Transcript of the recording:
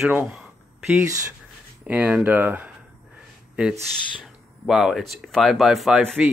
Piece, and it's, wow, it's 5 by 5 feet.